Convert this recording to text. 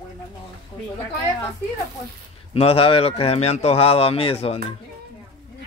No sabe lo que se me ha antojado a mí, Sonia.